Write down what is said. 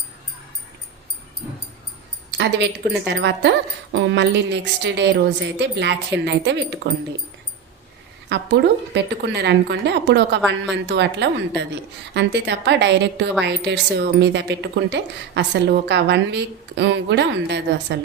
అది పెట్టుకున్న తర్వాత మళ్ళీ నెక్స్ట్ డే రోజు అయితే బ్లాక్ హెన్ అయితే పెట్టుకోండి. అప్పుడు పెట్టుకున్నారనుకోండి, అప్పుడు ఒక 1 మంత్ అట్లా ఉంటుంది. అంతే తప్ప direct white heads మీద పెట్టుకుంటే అసలు ఒక 1 వీక్ కూడా ఉండదు అసలు.